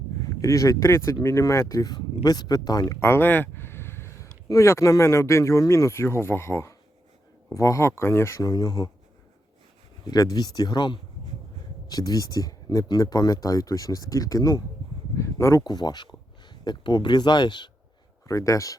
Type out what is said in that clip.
Ріже й 30 мм, без питань. Але, ну, як на мене, один його мінус — його вага. Вага, звісно, у нього біля 200 грам чи 200, не пам'ятаю точно скільки. Ну, на руку важко. Як пообрізаєш, пройдеш.